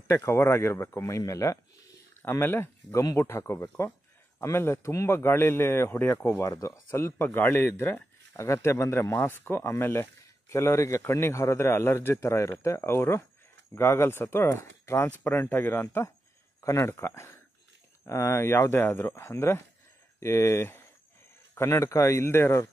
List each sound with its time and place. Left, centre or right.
0.1 s a man's voice: left
2.2 s a man's voice: left
6.4 s speech: left
7.2 s speech: left
8.4 s a man's voice: left
15.0 s a man's voice: left